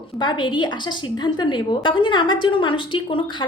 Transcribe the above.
বা বেরিয়ে আসার সিদ্ধান্ত নেব, তখন যেন আমার জন্য মানুষটি কোনো খারাপ।